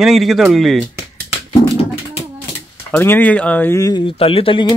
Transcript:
ഇങ്ങനെ ഇരിക്കത്തേ ഉള്ളല്ലേ? അതിങ്ങനെ ഈ തല്ലി തല്ലി ഇങ്ങനെ.